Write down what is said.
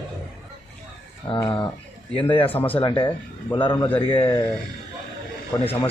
ఏందయ్యా సమస్యలు అంటే బొల్లారంలో జరిగే కొన్ని సమస్యలు.